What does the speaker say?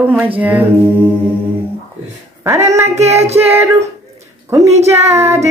Majani. Fare nagge e ceeɗu, ko miijaade.